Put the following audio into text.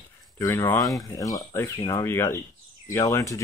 Doing wrong in life, you know, you gotta learn to do.